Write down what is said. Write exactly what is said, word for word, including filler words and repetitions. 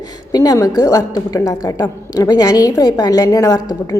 പിന്നെ നമുക്ക് വറുത്ത പുട്ടുണ്ടാക്കാം കേട്ടോ. അപ്പോൾ ഞാൻ ഈ ഫ്രൈ പാനിൽ തന്നെയാണ് വറുത്ത പുട്ട്.